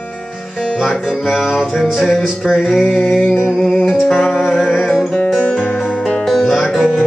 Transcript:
Like the mountains in springtime, like a